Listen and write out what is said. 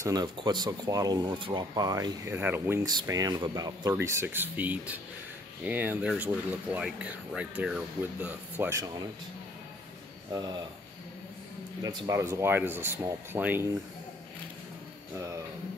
Of Quetzalcoatlus northropi. It had a wingspan of about 36 feet, and there's what it looked like right there with the flesh on it. That's about as wide as a small plane.